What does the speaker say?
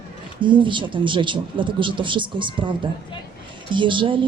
Mówić o tym życiu, dlatego że to wszystko jest prawda. Jeżeli